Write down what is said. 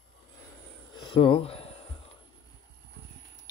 So.